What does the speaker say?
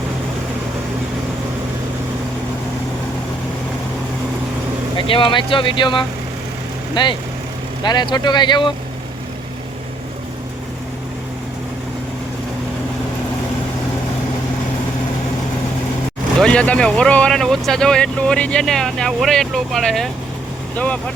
કઈ કહેવા માંગશો વિડીયોમાં? નહીં? તારે છોટું કઈ કેવું? જોઈ લો તમે, ઓરો વાળાને ઉત્સાહ જોવો, એટલું ઓરી છે ને, અને આ ઓરે એટલું ઉપાડે છે. જોવો.